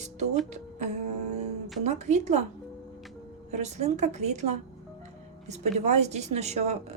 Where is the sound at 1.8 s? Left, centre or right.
Right.